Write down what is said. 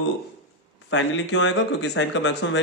Finally क्यों आएगा? क्योंकि साइन का मैक्सिमम।